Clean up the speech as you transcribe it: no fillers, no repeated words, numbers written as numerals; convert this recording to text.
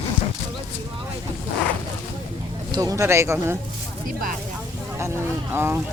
ถุงเท่าใดก่อนเหรอ 10 บาทจ้ะ อันอ๋อ